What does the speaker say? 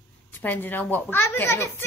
Depending on what we're getting up to.